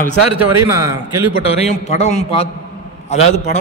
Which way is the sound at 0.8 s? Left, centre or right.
Centre.